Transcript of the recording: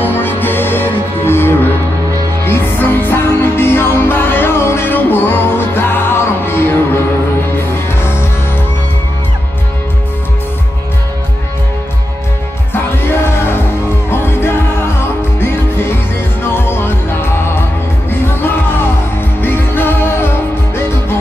Only getting clearer. Need some time to be on my own in a world without a mirror. Yeah. Tie me up, hold me down, in a cage there's no unlocking. Leave a mark big enough, they could.